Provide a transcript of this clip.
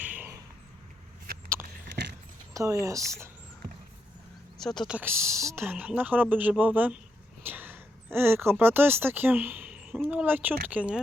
To jest. Co to tak ten, na choroby grzybowe. Kompla to jest takie, no leciutkie, nie?